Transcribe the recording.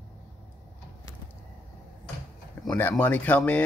When that money come in,